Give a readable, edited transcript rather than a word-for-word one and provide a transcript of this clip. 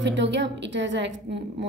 Fit हो गया, it has.